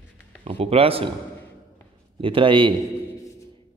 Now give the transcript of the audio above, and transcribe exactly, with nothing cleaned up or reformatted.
Vamos para o próximo? Letra E.